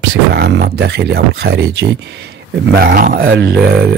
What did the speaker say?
بصفة عامة الداخلي أو الخارجي مع.